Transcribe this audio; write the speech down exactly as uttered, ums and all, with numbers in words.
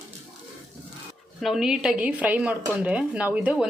ನಾವು ನೀಟಾಗಿ ಫ್ರೈ ಮಾಡ್ಕೊಂಡ್ರೆ ನಾವು ಇದು.